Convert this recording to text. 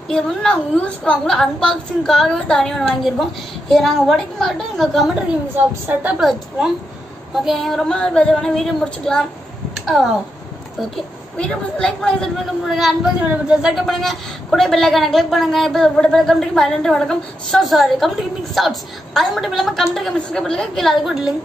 இது வந்து நாங்கள் யூஸ் வாங்கல, அன்பாக்சிங்காகவே தனியாக ஒன்று வாங்கியிருக்கோம். இதை நாங்கள் உடைக்க மாட்டோம், எங்கள் computer gaming shop செட்டப்பில் வச்சுருவோம். ஓகே, ரொம்ப நாள் பேச வேணால், வீடியோ முடிச்சுக்கலாம். ஓகே, வீடியோ பிடிச்சி லைக் பண்ணுங்க, சப்ஸ்கிரைப் பண்ணுங்க, அன்பாக்சிங் வீடியோ பிடிச்சா சப்ஸ்கிரைப் பண்ணுங்க, கூட பெல் ஐக்கானை கிளிக் பண்ணுங்க. இப்போ கம்ப்யூட்டர் நன்றி, வணக்கம். So sorry, computer gaming shorts. அது மட்டும் இல்லாமல் computer gaming subscribe பண்ணுங்க, கீழே அதுக்கு ஒரு லிங்க்.